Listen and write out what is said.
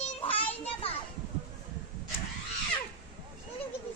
Haline bak. Benim gibi.